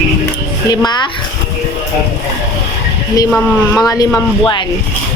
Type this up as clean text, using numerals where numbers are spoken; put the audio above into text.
Lima? Mga 5 buwan.